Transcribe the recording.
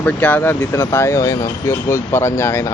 Barkada, dito na tayo, ayun, oh, Puregold Paranaque na.